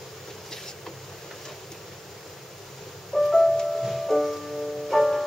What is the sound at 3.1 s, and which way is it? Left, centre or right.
Music, centre.